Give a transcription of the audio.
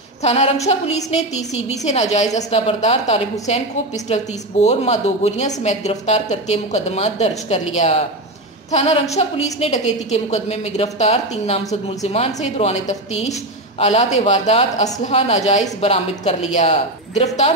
थाना रंगशाह पुलिस ने 30 CB से नाजायज़ असला बरदार तालिब हुसैन को पिस्टल 30 बोर मा 2 गोलियां समेत गिरफ्तार करके मुकदमा दर्ज कर लिया। थाना रंगशाह पुलिस ने डकैती के मुकदमे में गिरफ्तार 3 नामजद मुलजिमान से दौरान तफ्तीश आलात वारदात असलहा नाजायज़ बरामद कर लिया। गिरफ्तार।